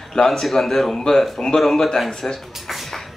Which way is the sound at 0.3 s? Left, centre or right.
Centre.